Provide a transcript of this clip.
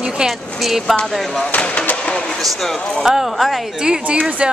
You can't be bothered. I won't be disturbed. Oh, all right. Do your zone.